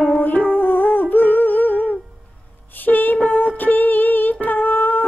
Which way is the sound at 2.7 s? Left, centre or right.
Left.